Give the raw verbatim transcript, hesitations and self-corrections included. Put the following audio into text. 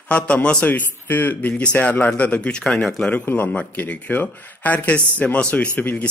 Hatta masaüstü bilgisayarlarda da güç kaynakları kullanmak gerekiyor. Herkes de masaüstü bilgisayar